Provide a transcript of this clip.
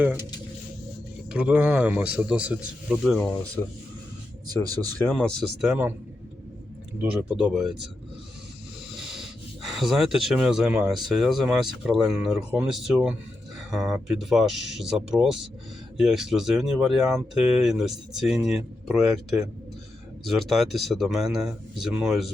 Продвигаємося, досить продвинулася ця вся схема, система. Дуже подобається. Знаєте, чим я займаюся? Я займаюся паралельно нерухомістю. Під ваш запрос. Є ексклюзивні варіанти, інвестиційні проекти. Звертайтеся до мене, зі мною.